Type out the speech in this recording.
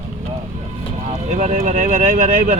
এবার এবার এবার এবার এবার।